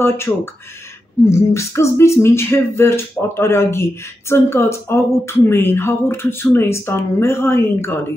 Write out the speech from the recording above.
Ծնկաչոք, սկզբից մինչև վերջ պատարագի ծնկած աղոթում էին, հաղորդություն էին ստանում, մեղա էին գալիս։